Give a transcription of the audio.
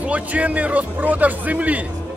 Злочинний розпродаж землі.